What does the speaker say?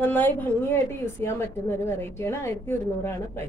നന്നായി ഭംഗിയായിട്ട് യൂസ് ചെയ്യാൻ പറ്റുന്ന ഒരു വെറൈറ്റിയാണ്. 1100 ആണ് പ്രൈസ്.